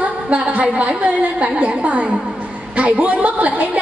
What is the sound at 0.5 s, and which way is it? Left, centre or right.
A woman's voice, right.